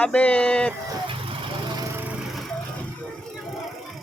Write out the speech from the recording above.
Abet.